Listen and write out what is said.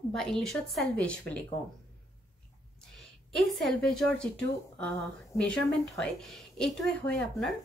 বা ইংলিছত চেলভেজ বুলি কওঁ। এই চেলভেজৰ যিটো মেজাৰমেণ্ট হয়, এইটোৱে হয় আপোনাৰ।